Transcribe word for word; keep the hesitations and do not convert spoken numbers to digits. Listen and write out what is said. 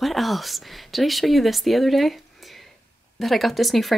What else? Did I show you this the other day? That I got this new French